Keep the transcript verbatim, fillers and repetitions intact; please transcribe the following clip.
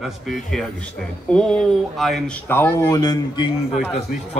Das Bild hergestellt. Oh, ein Staunen ging durch das nicht